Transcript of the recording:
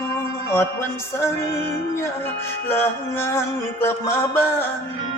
อดวันสัญญา ลางานกลับมาบ้าน